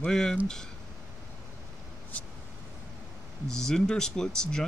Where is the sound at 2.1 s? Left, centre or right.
Centre.